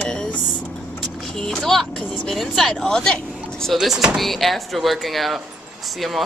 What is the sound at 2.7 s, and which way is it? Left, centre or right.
Speech, centre.